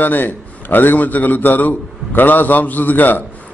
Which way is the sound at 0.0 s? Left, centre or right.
Left.